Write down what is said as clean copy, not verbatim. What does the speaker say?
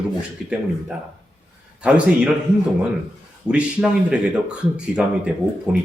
모셨기 때문입니다. 다윗의 이런 행동은 우리 신앙인들에게도 큰 귀감이 되고 본이